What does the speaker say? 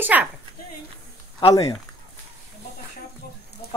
Chapa? Tem. A lenha. Bota a chapa, bota.